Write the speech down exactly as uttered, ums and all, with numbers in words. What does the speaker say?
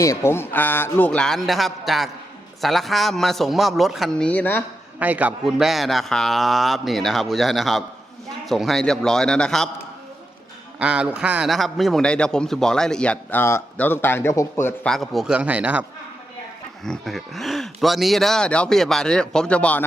นี่ผมอ่าลูกหลานนะครับ จากสารคามมาส่งมอบรถคันนี้นะ ให้กับคุณแม่นะครับ นี่นะครับคุณย่านะครับ ส่งให้เรียบร้อยแล้วนะครับ อ่าลูกค้านะครับไม่ใช่หมองใดเดี๋ยวผมจะบอกรายละเอียดอ่าเดี๋ยวต่างๆเดี๋ยวผมเปิดฝากระโปรงเครื่องให้นะครับ ตัวนี้เด้อเดี๋ยวพี่บาทนี้ผมจะบอกนะ